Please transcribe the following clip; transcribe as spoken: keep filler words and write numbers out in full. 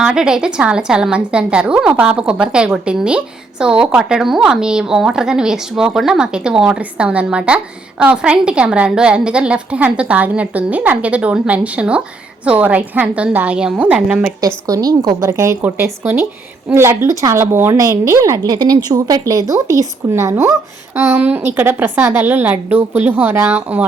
Saturday అయితే చాలా చాలా మంచిది అంటారు. మా పాప కొబ్బరికాయ కొట్టింది. సో కొట్టడము ఆమె వాటర్ కానీ వేస్ట్ పోకుండా మాకైతే వాటర్ ఇస్తా ఉందన్నమాట. ఫ్రంట్ కెమెరా అండి, అందుకని లెఫ్ట్ హ్యాండ్తో తాగినట్టుంది. దానికైతే don't mention. So right హ్యాండ్తో తాగాము. దండం పెట్టేసుకొని కొబ్బరికాయ కొట్టేసుకొని, లడ్లు చాలా బాగున్నాయండి. లడ్లు అయితే నేను చూపెట్టలేదు, తీసుకున్నాను. ఇక్కడ ప్రసాదాల్లో లడ్డు, పులిహోర.